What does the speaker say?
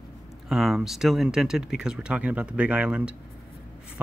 Still indented because we're talking about the Big Island.